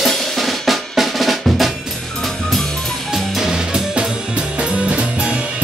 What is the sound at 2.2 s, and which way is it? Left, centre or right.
Music, centre.